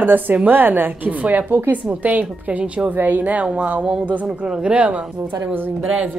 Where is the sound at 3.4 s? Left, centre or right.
Right.